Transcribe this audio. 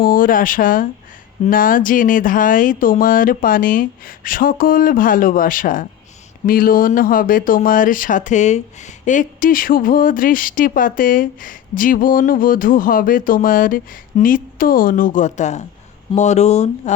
মোর আশা, না জেনে ধাই তোমার পানে সকল ভালোবাসা। মিলন হবে তোমার সাথে একটি শুভ দৃষ্টিপাতে, জীবন বধূ হবে তোমার নিত্য অনুগতা। মরণ।